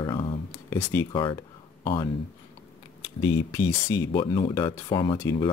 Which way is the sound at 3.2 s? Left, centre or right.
Centre.